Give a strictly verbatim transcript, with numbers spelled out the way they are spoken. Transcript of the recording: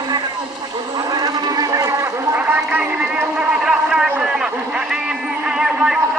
We gaan kijken wie er erachteraan komen. We zien vier, vijf.